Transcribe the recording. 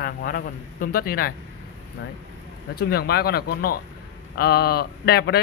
Hàng hóa nó còn tươm tất như thế này. Đấy. Nói chung thì hàng bãi con là con nọ. Đẹp ở đây.